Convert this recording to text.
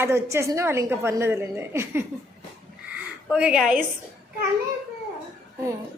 అది వచ్చేసింది, వాళ్ళు ఇంకా పన్ను వదిలింది. Okay guys.